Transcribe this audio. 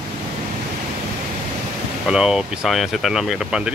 Kalau pisang yang saya tanam kat depan tadi.